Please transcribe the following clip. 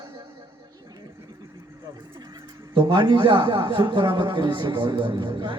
તો માની જા, શું કરામત કરી છે ઘોડલાની.